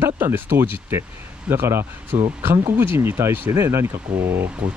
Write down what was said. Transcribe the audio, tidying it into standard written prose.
だったんです、当時って。だから、その韓国人に対してね、何かこう